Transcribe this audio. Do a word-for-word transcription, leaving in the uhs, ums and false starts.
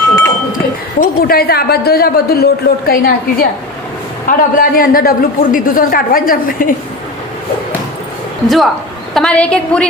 હું કૂટાય છે આ બધું જ, આ બધું લોટ લોટ કઈ નાખ્યું છે. આ ડબલાની અંદર ડબલું પૂર દીધું છે અને કાઢવા જ જમે. જુઓ, તમારે એક એક પૂરી.